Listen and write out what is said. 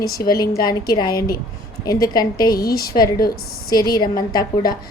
శివలింగానికి రాయండి. ఎందుకంటే ఈశ్వరుడు శరీరం అంతా కూడా.